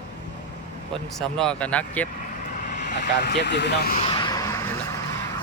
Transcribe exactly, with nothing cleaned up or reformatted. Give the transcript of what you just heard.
คนสำล้อก็นักเจ็บ อาการเจ็บอยู่พี่น้อง นี่แหละ